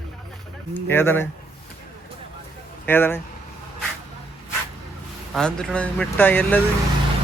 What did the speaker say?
ഏതാണ് ഏതാണ്? അതെന്തിട്ടാണ് മിഠായി അല്ലത്?